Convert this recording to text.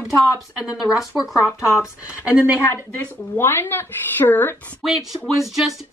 Tops, and then the rest were crop tops. And then they had this one shirt, which was just